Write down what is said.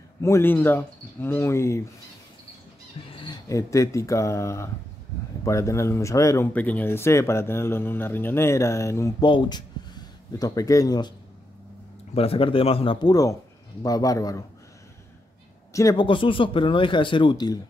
Muy linda, muy estética para tenerlo en un llavero, un pequeño DC, para tenerlo en una riñonera, en un pouch de estos pequeños. Para sacarte de más de un apuro, va bárbaro. Tiene pocos usos, pero no deja de ser útil.